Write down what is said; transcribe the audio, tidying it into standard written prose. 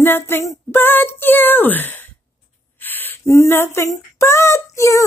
Nothing but you. Nothing but you.